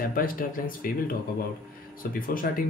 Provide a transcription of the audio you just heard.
Step by step friends we will talk about. So before starting